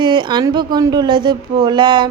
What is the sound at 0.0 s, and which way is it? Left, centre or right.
A woman's voice, centre.